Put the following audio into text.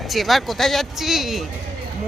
এবার কোথায় যাচ্ছি?